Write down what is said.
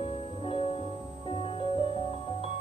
(no speech)